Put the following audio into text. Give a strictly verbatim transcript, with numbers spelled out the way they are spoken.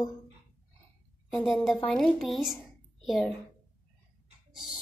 And then the final piece here.